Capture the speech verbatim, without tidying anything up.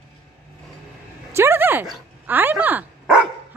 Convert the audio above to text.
चढ़ गए आए माँ।